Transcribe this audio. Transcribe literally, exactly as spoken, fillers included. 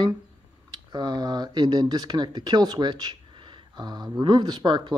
Uh, and then disconnect the kill switch, uh, remove the spark plug.